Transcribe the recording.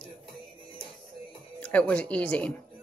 It was easy.